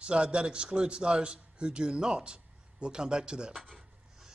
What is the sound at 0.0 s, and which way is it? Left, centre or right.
A man's voice, right.